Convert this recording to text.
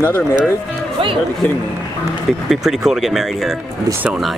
Another marriage? Wait. You gotta be kidding me. It'd be pretty cool to get married here. It'd be so nice.